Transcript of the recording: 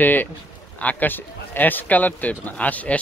আকাশ ash colour type না, ash.